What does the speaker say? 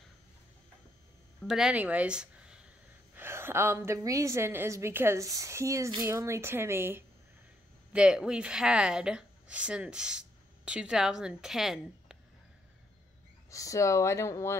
But anyways, the reason is because he is the only Timmy that we've had since 2010. So I don't want